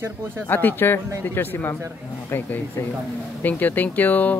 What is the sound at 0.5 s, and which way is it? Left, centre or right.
Speech, left.